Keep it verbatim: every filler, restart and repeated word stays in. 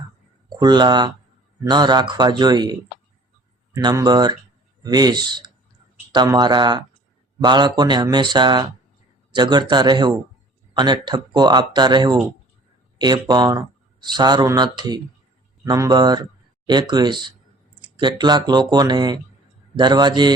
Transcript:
ખુલ્લા ન રાખવા જોઈએ. નંબર વીસ, તમારા બાળકોને હંમેશા જગાડતા રહેવું અને ઠપકો આપતા રહેવું એ પણ સારું નથી. નંબર એકવીસ, કેટલાક લોકોને દરવાજે.